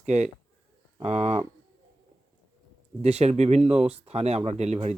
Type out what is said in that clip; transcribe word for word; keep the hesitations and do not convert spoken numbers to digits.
আজকে দেশের বিভিন্ন স্থানে আমরা ডেলিভারি।